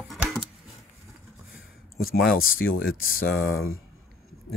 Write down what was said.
With mild steel, it's